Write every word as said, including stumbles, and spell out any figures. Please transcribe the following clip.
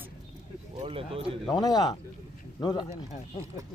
రమణయ్య, నువ్వు రా.